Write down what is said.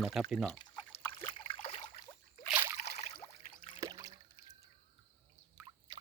นะครับพี่น้อง